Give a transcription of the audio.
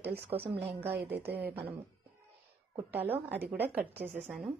Petals కోసం లెహంగా ఏదైతే మనం కుట్టాలో అది కూడా కట్ చేసేసాను.